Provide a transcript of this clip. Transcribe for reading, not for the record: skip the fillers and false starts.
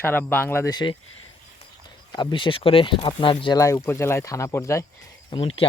সারা বাংলাদেশে, বিশেষ করে আপনার জেলায়, উপজেলায়, থানা পর্যায়ে, এমনকি।